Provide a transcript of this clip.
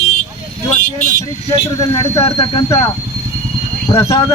ಇವತ್ತೇನು ಶ್ರೀ ಕ್ಷೇತ್ರದಲ್ಲಿ ನಡೀತಾ ಇರ್ತಕ್ಕಂಥ ಪ್ರಸಾದ.